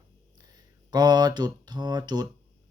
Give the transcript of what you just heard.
กจุดทจุด